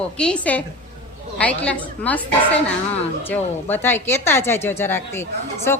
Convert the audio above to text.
કી છે? High class મસ્ત છે ને? હા, જો બધાય કેતા જાજો જરાકથી. સો.